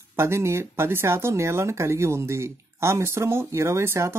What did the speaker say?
10% నీళ్లను కలిగి ఉంది. ఆ మిశ్రమం 20%